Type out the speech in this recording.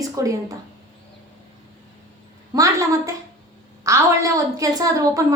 ಕೊಡಿ ಅಂತ ಮಾಡ್ಲಾ? ಮತ್ತೆ ಆ ಒಳ್ಳೆ ಒಂದು ಕೆಲಸ ಆದರೂ ಓಪನ್.